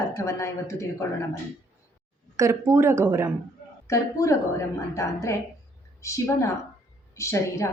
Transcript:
ಅರ್ಥವನ್ನು ಇವತ್ತು ತಿಳ್ಕೊಳ್ಳೋಣ ಬನ್ನಿ. ಕರ್ಪೂರ ಗೌರಂ. ಕರ್ಪೂರ ಗೌರಂ ಅಂತ ಅಂದರೆ ಶಿವನ ಶರೀರ.